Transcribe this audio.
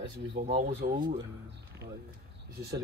Altså, vi får meget ros over og jeg synes selv,